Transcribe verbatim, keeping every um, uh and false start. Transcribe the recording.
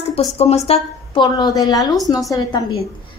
Que pues como está por lo de la luz no se ve tan bien.